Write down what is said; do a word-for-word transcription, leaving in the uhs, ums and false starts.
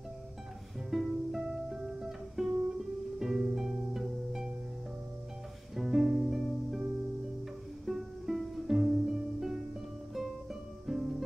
(no speech)